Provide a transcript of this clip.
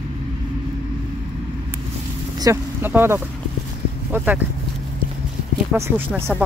Все, на поводок. Вот так. Непослушная собака.